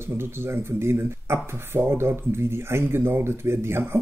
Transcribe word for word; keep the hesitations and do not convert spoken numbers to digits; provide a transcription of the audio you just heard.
Was man sozusagen von denen abfordert und wie die eingenordet werden. Die haben auch